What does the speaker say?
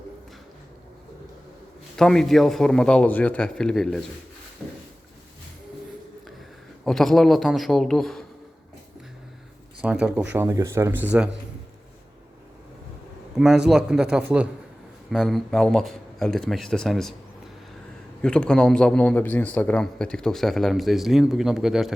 Tam ideal formada alıcıya təhvil veriləcək. Otaqlarla tanış olduq. Sanitar qovşağını göstərim sizə. Bu mənzil haqqında ətraflı məlumat əldə etmək istəsəniz, YouTube kanalımıza abunə olun və bizi Instagram və TikTok səhifələrimizdə izləyin. Bu günə bu qədər.